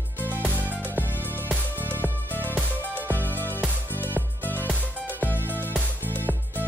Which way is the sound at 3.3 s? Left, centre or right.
Left.